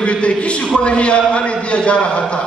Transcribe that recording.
किसी को नहीं आने दिया जा रहा था।